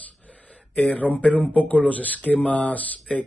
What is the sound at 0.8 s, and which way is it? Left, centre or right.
Speech, left.